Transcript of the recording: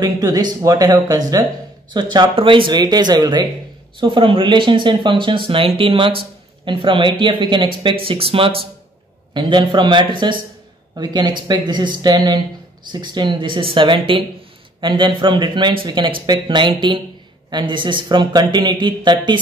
According to this, what I have considered. So chapter wise weightage I will write. So from relations and functions 19 marks, and from ITF we can expect 6 marks, and then from matrices we can expect this is 10 and 16, this is 17, and then from determinants we can expect 19, and this is from continuity 30.